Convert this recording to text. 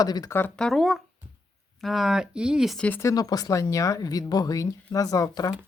Від карт Таро і, естественно, послання від богинь на завтра.